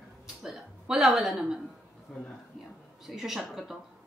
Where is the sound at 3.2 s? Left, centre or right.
Centre.